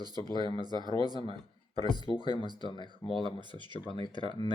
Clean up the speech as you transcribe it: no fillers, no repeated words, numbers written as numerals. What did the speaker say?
Особливими загрозами, прислухаймось до них, молимося, щоб вони не